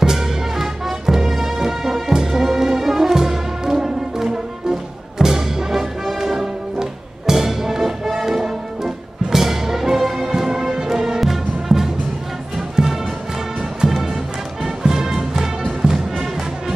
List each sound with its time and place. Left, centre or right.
0.0 s music: centre